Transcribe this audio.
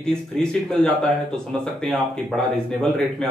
30 free seat मिल जाता है। तो समझ सकते हैं आपकी बड़ा रीजनेबल रेट में।